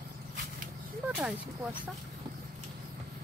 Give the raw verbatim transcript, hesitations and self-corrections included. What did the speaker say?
신발을 안 신고 왔어?